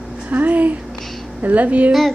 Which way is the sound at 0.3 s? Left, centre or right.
Right.